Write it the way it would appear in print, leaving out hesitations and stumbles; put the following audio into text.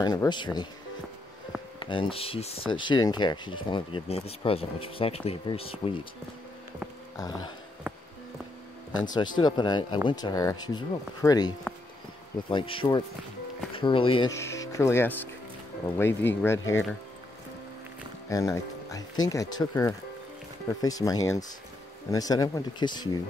Anniversary. And she said she didn't care. She just wanted to give me this present, which was actually very sweet. And so I stood up and I went to her. She was real pretty with like short, curly-esque or wavy red hair. And I think I took her face in my hands and I said, I want to kiss you.